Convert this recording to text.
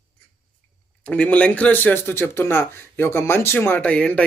మిమ్మల్ని ఎంకరేజ్ చేస్తూ చెప్తున్న ఈ యొక్క మంచి మాట.